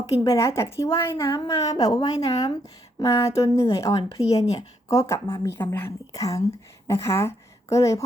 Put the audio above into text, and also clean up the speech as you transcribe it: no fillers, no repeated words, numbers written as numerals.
กินไปแล้วจากที่ว่ายน้ำมาแบบว่าว่ายน้ำมาจนเหนื่อยอ่อนเพลียเนี่ยก็กลับมามีกำลังอีกครั้งนะคะ ก็เลย